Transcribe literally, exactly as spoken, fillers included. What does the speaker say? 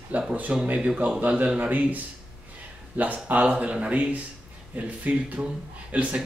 La porción medio caudal de la nariz, las alas de la nariz, el filtrum, el segmento.